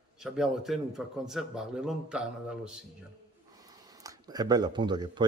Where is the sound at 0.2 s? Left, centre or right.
Centre.